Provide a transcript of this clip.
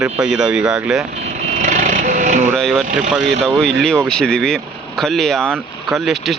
Trip ಆಗಿದಾವೆ ಈಗಾಗಲೇ 150 trip ಆಗಿದ್ದಾವು. ಇಲ್ಲಿ ಹೋಗಿಸಿದೀವಿ. ಕಲ್ಲು ಎಷ್ಟು.